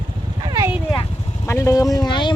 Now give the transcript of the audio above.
อะไรเนี่ย มันลืมไง